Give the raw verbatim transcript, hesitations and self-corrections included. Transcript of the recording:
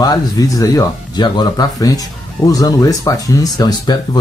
Vários vídeos aí, ó, de agora pra frente, usando esse patins. Então espero que